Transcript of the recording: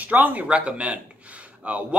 Strongly recommend.